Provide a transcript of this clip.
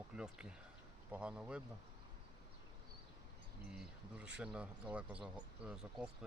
Покльовки погано видно. І дуже сильно далеко за кофтою.